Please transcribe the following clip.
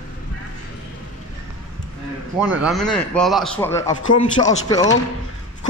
One of them, innit? Well, that's what I've come to hospital.